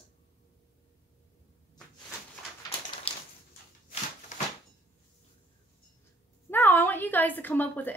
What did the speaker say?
Now I want you guys to come up with an